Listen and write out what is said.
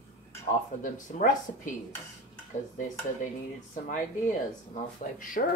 Offer them some recipes because they said they needed some ideas. And I was like, sure.